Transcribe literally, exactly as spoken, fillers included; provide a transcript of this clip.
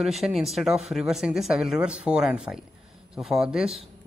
Solution, instead of reversing this, I will reverse four and five. So for this,